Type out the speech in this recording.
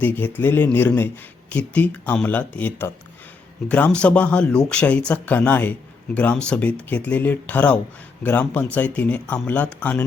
घेतलेले निर्णय किती अंमलात येतात? ग्रामसभा हा लोकशाहीचा कणा आहे. ग्रामसभेत घेतलेले ठराव ग्रामपंचायतीने अंमलात आणणे.